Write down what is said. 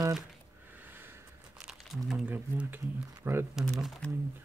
Mungo Blackie, Bradman Nothing.